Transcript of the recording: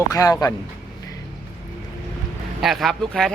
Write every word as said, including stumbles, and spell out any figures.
คร่าวๆก่อน อ่ะครับ ลูกค้า